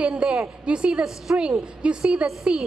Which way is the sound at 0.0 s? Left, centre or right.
Centre.